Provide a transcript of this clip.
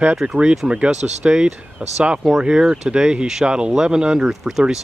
Patrick Reed from Augusta State, a sophomore here. Today he shot 11 under for 36.